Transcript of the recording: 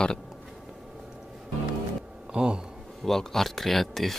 Art. Oh, Walk Art Kreatif.